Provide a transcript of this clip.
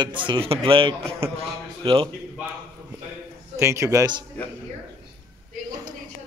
Black. No? Thank you, guys. Yep.